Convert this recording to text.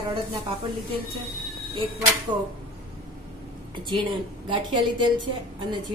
અડદના પાપડ લીધેલ છે, એક વાટકો ઝીણા ગાંઠિયા લીધેલ છે અને.